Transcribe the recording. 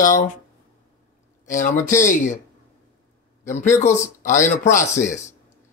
Y'all. And I'm going to tell you, them pickles are in the process.